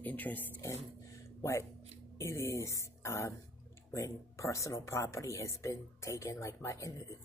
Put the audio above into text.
Interest in what it is when personal property has been taken, like my.